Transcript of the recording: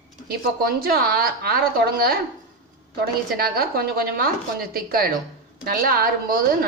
இப்போ கொஞ்சம் ஆற தொடங்கிச்சுனாக்கா கொஞ்சம் கொஞ்சமாக கொஞ்சம் திக்காயிடும். நல்லா ஆறும்போது.